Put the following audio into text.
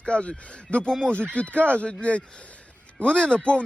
Скажуть, допоможуть, підкажуть, блядь. Вони наповнять.